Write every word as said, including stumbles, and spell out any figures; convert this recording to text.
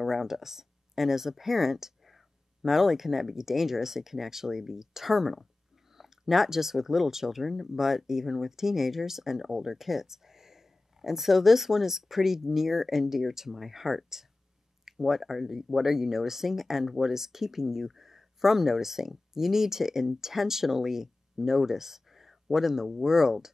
Around us. And as a parent, not only can that be dangerous, it can actually be terminal. Not just with little children, but even with teenagers and older kids. And so this one is pretty near and dear to my heart. What are, what are you noticing, and what is keeping you from noticing? You need to intentionally notice what in the world